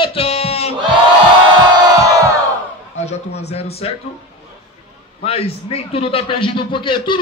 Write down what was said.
AJ 1 a 0, certo? Mas nem tudo tá perdido, porque tudo